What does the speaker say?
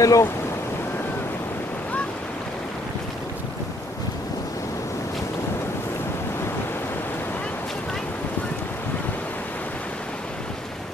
Hello.